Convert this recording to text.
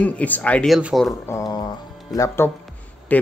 It's ideal for laptop.